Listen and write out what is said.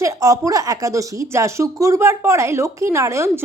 অপরা একাদশী, যা শুক্রবার পড়ায় লক্ষ্মী নারায়ণ।